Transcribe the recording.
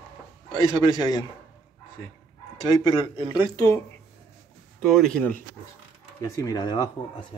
Ahí se aprecia bien. Sí. ¿Cachai? Pero el resto, todo original. Eso. Y así, mira, de abajo hacia